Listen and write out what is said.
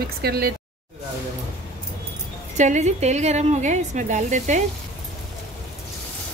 Mix कर लेते। चलिए जी, तेल गरम हो गया, इसमें डाल देते हैं।